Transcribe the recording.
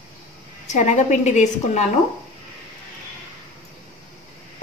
శనగపిండి తీసుకున్నాను.